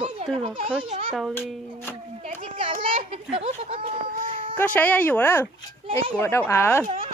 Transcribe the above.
Từ là khớp tao đi. Có sẽ ra dù đâu. Ê của đâu ở.